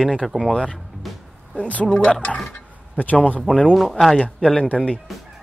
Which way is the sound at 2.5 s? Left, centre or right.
Left.